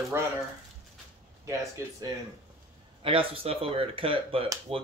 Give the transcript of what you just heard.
The runner gaskets, and I got some stuff over here to cut, but we'll